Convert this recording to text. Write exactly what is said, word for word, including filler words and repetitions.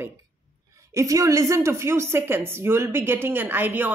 If you listen to few seconds, you will be getting an idea.